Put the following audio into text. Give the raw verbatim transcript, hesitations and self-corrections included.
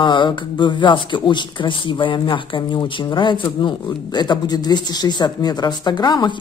Как бы в вязке очень красивая, мягкая, мне очень нравится. Ну, это будет двести шестьдесят метров в ста граммах.